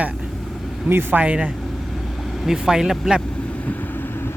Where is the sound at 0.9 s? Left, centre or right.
Right.